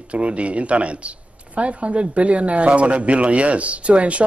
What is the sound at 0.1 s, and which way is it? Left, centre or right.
Speech, right.